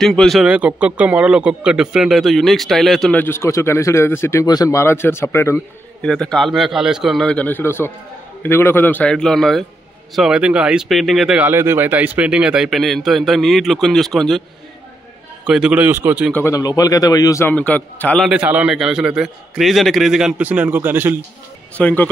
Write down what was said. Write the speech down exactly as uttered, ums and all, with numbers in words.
Sitting position ఒక్కొక్క model ఒక్కొక్క different అయితే యూనిక్ స్టైల్ అయితే ఉన్నది చూసుకోవచ్చు. గణేశుడు అయితే sitting position Maharaj chair separate ఉంది. ఇదైతే కాలు మీద కాలు వేసుకొని ఉన్నది గణేశుడు. సో ఇది కూడా కొంచెం సైడ్లో ఉన్నది. సో అవైతే ఇంకా ఐస్ పెయింటింగ్ అయితే కాలేదు, ఇవైతే ఐస్ పెయింటింగ్ అయితే అయిపోయినాయి. ఎంత ఎంత నీట్ లుక్ ఉంది చూసుకోవచ్చు. ఇది కూడా చూసుకోవచ్చు. ఇంకా కొంచెం లోపలికి అయితే పోయి చూద్దాం. ఇంకా చాలా అంటే చాలా ఉన్నాయి గణేశులు అయితే. క్రేజీ అంటే క్రేజీగా అనిపిస్తుంది అనుకో గణేశులు. సో ఇంకొక.